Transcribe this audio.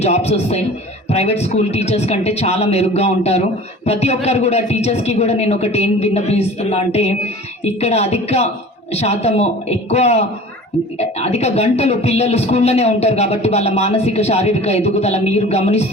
Jobs వస్తాయి. Private school teachers కంటే చాలా మెరుగ్గా ఉంటారు. ప్రతి ఒక్కరు కూడా టీచర్స్కి కూడా నేను ఒకటి ఏం విన్నపిస్తున్నా అంటే, ఇక్కడ అధిక శాతము ఎక్కువ అధిక గంటలు పిల్లలు స్కూల్లోనే ఉంటారు కాబట్టి వాళ్ళ మానసిక శారీరక ఎదుగుదల మీరు గమనిస్తూ.